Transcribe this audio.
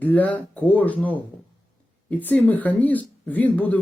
Для кожного. І цей механізм, він буде.